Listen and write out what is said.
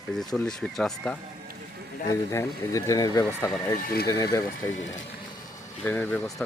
এই যে 40 ফিট রাস্তা, এই যে দেখেন, এই যে ড্রেনের ব্যবস্থা করা, একদিন ড্রেনের ব্যবস্থা, এই যে দেখেন ড্রেনের ব্যবস্থা।